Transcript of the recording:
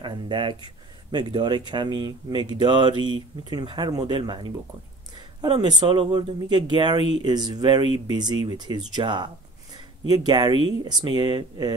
اندک، مقدار کمی، مقداری، می‌تونیم هر مدل معنی بکنیم. حالا مثال آورده، می‌گه Gary is very busy with his job. یه گری اسم یه.